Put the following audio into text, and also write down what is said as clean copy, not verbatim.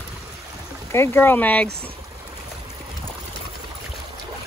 Good girl, Megs.